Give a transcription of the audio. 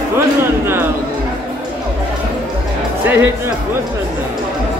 Força, Marinaldo. Sem jeito não é força, Marinaldo.